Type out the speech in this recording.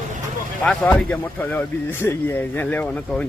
પાછો આવી ગયા મઠ્ઠો લેવા બીજી જગ્યાએ, જ્યાં લેવો નતો.